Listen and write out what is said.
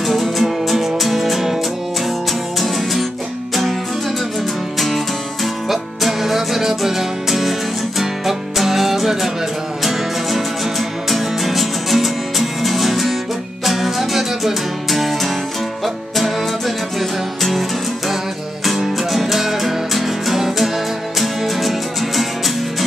Oh.